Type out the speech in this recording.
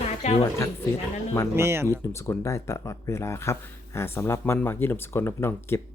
หรือว่าทักเฟซมันหมักยีสต์หนุ่มสกลได้ตลอดเวลาครับสำหรับมันหมักยีสต์หนุ่มสกลนะพี่น้องเก็บ